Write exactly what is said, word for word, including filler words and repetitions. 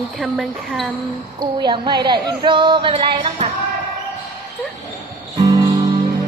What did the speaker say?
คำบางคำ กูยังไม่ได้ intro ไม่เป็นไรไม่ต้องตัด